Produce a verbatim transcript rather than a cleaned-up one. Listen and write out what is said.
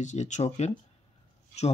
H of n. जो।